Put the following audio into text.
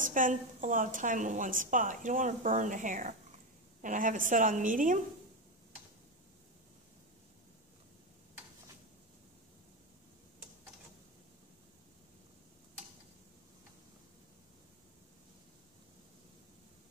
Spend a lot of time in one spot. You don't want to burn the hair. And I have it set on medium.